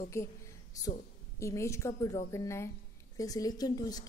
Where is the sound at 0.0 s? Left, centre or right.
Centre.